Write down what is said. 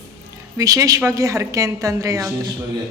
ವಿಶೇಷವಾಗಿ ಹರಕೆ ಅಂತಂದರೆ ಯಾವ ಥರ? ವಿಶೇಷವಾಗಿ.